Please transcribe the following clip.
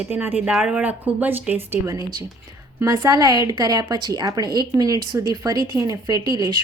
તેનાથી દાળવડા ખૂબ જ ટેસ્ટી બને છે. મસાલા એડ કર્યા પછી આપણે 1 મિનિટ સુધી ફરીથી એને ફેટી લઈશું.